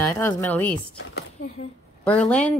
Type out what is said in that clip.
I thought it was Middle East. Berlin,